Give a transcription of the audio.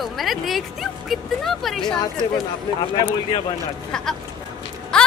मैंने देखती हूँ कितना परेशान करते हो। आपने बोल दिया बंद आज। हाँ, अब।